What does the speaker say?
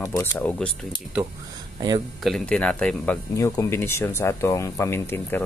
Boss, sa August 22. Ayaw kalimti natay bag new combination sa atong pamintin karon.